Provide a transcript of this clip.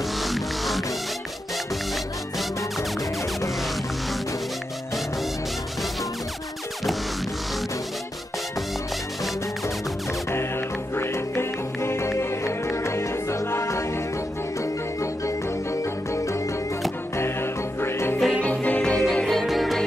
Everything here is alive. Everything here.